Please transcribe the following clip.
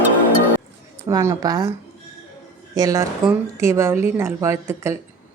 வாங்கப்பா, எல்லாருக்கும் தீபாவளி நல்வாழ்த்துக்கள்.